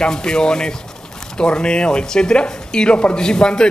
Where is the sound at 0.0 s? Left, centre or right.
Centre.